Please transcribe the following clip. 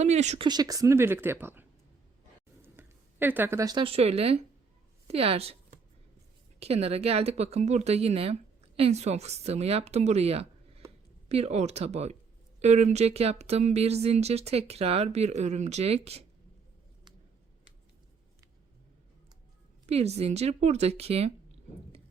Yine şu köşe kısmını birlikte yapalım. Evet arkadaşlar, şöyle diğer kenara geldik. Bakın burada yine en son fıstığımı yaptım. Buraya bir orta boy örümcek yaptım. Bir zincir, tekrar bir örümcek, bir zincir. Buradaki